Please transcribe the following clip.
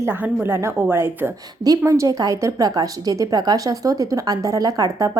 लहान मुलांना ओवाळायचं. दीप म्हणजे काय तर प्रकाश. जेथे प्रकाश असतो तेथून अंधाराला काढता.